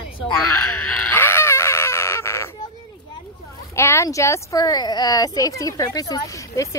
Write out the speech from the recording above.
And just for safety purposes, this